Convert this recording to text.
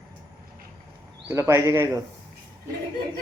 तुला पाहिजे काय ग?